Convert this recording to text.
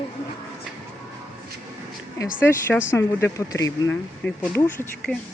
І все з часом буде потрібне. І подушечки.